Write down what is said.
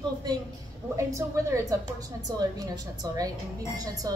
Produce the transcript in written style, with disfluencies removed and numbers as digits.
People think, and so whether it's a pork schnitzel or Wienerschnitzel, right? And Wienerschnitzel